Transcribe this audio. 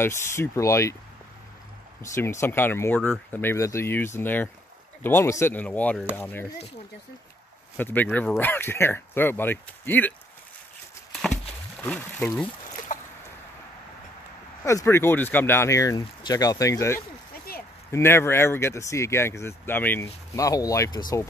Super light. I'm assuming some kind of mortar that maybe that they used in there. The one was sitting in the water down there. This one, Justin. That's a big river rock there. Throw it, buddy. Eat it. That's pretty cool. Just come down here and check out things that Justin, right there. You never ever get to see again. Because it's, I mean, my whole life, this whole